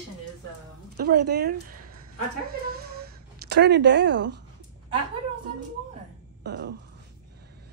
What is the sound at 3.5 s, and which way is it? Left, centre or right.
Speech, right.